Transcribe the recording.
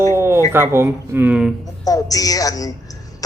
ครับผม 94 อัน